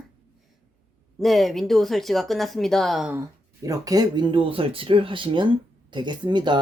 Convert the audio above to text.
네, 윈도우 설치가 끝났습니다. 이렇게 윈도우 설치를 하시면 되겠습니다.